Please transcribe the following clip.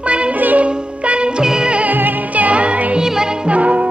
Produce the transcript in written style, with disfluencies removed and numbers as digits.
มันจิบกันชื่นใจ มันสุข